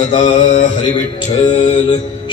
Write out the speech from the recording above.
Hari Vitthal.